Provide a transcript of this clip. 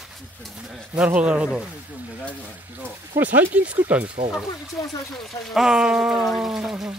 作ってるんで。なるほどなるほど。行くんで大丈夫なんですけど。これ最近作ったんですか？あ、これ一番最初。ああ。